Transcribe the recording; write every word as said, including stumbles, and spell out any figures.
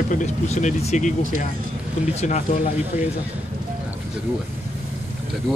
Per l'espulsione di Sirigu che ha condizionato la ripresa. Ah, tutte e due. Tutte e due.